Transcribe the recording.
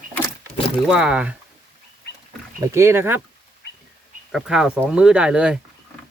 ถือว่า ไม่เก้นะครับ กับข้าวสองมื้อได้เลย